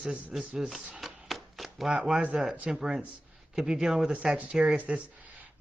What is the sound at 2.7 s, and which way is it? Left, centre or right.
Speech, centre.